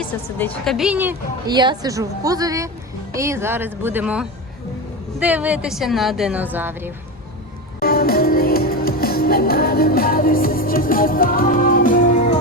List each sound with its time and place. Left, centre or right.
0.0 s a woman's voice: centre
7.8 s music: left